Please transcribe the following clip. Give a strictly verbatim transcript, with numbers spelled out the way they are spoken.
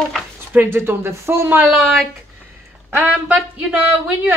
It's printed on the film I like. Um, but you know, when you